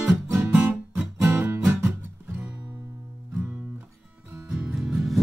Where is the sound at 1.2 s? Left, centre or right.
Right.